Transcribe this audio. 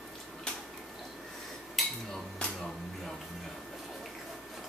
Yum, yum, yum, yum.